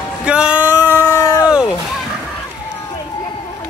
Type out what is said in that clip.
Go!